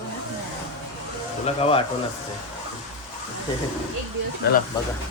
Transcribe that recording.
तुला केव्हा आठवण असते? चला बघा.